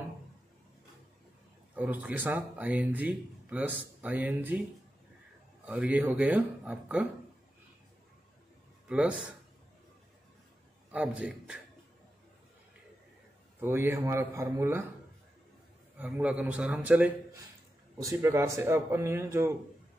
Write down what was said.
और उसके साथ ING plus ING और ये हो गया आपका प्लस ऑब्जेक्ट। तो ये हमारा फार्मूला के अनुसार हम चले। उसी प्रकार से अब अन्य जो।